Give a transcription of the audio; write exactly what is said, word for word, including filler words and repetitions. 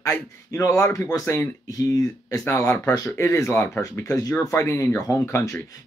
I, you know, a lot of people are saying he, it's not a lot of pressure. It is a lot of pressure because you're fighting in your home country.